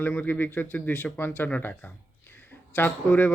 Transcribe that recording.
মুরগি বিক্রি হচ্ছে 255 টাকা। চাঁদপুরে।